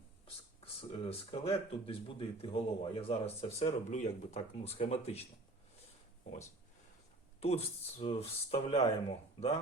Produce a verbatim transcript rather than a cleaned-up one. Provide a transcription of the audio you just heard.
с- с- скелет, тут десь буде йти голова. Я зараз це все роблю якби так, ну, схематично. Ось. Тут вс- вставляємо, да,